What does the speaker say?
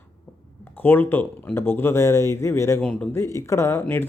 కోల్తో అంటే బొగ్గుతో తయారయ్యేది వేరేగా ఉంటుంది. ఇక్కడ నీటి.